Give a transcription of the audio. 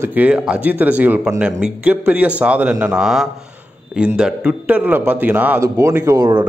அஜித் ரசிகர்கள் பண்ண மிகப்பெரிய சாதனை என்னென்னா, இந்த ட்விட்டரில் பார்த்தீங்கன்னா அது போனிகோவோட.